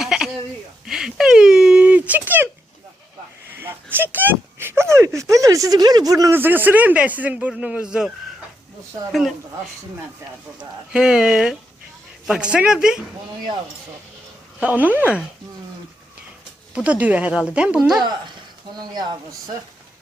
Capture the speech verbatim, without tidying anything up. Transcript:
Seviyor. Ay, çikin. Çikin. Bu, bunu sizin böyle burnunuzu ısırayım ben sizin burnunuzu. Bu sarı oldu. Hassimenter bu da. He. Baksana bir. Onun yavrusu. Ha, onun mu? Bu da düğe herhalde değil mi bunlar? Bu da onun yavrusu.